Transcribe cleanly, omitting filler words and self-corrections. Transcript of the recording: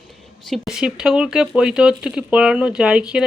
শিব ঠাকুরকে পৈতে হর্তুকি পরানো যায় কি না।